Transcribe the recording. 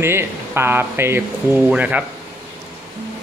นี้ปลาเปคูนะครับ